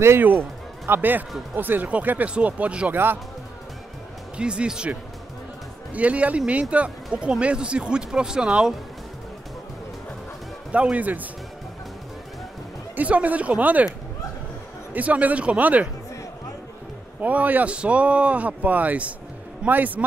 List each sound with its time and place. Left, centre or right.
0.2 s speech: right
2.9 s speech: right
4.4 s speech: centre
5.9 s speech: centre
10.7 s speech: centre
12.9 s speech: right
15.0 s speech: right
17.2 s speech: right